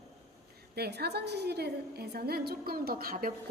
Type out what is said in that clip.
네, 사전지식에서는 조금 더 가볍고